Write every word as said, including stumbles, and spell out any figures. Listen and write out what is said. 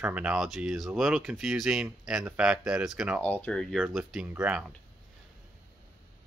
Terminology is a little confusing, and the fact that it's gonna alter your lifting ground.